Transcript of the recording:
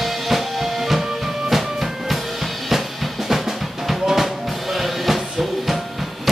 One.